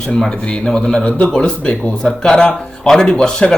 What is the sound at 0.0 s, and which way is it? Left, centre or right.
Speech, centre.